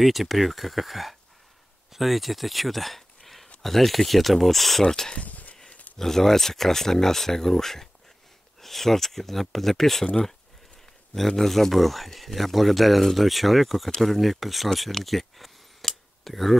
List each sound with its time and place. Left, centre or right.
0.0 s speech: centre
5.2 s a sound: left
5.9 s speech: centre
11.1 s speech: centre